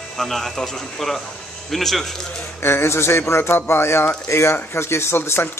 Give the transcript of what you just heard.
Þannig að þetta var svo sem bara vinnusigur. Eins og ég segi, búin að tapa, já, eiga kannski svolítið slæmt.